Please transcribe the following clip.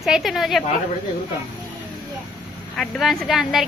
చైతు, నువ్వు చెప్పు. పాట పెడితే ఎగురుతాను. అడ్వాన్స్గా అందరికి.